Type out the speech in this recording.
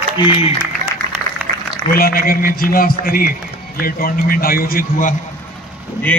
कि गोलानगर में जिला स्तरीय ये टूर्नामेंट आयोजित हुआ है। ये।